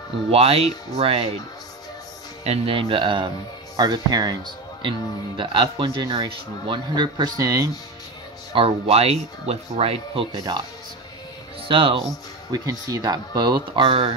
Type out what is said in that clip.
White, red, and then are the parents. In the F1 generation, 100% are white with red polka dots. So we can see that both are